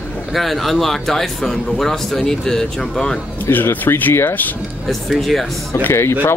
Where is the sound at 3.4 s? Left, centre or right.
Left.